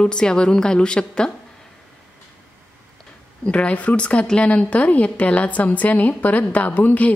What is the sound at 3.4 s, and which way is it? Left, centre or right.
A woman's voice, centre.